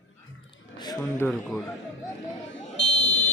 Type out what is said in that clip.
সুন্দর গোল।